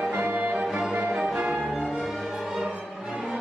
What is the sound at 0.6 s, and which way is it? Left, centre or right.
Music, centre.